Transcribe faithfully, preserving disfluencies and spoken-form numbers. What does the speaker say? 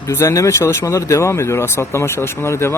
Düzenleme çalışmaları devam ediyor. Asfaltlama çalışmaları devam.